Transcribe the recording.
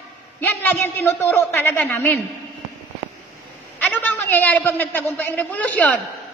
Yan lagi ang tinuturo talaga namin. Ano bang mangyayari pag nagtagumpay ang revolusyon?